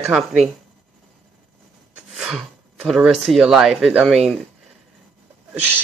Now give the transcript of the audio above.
Company for the rest of your life. I mean,